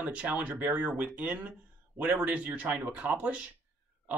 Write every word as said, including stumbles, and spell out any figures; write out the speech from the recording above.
The challenge or barrier within whatever it is you're trying to accomplish.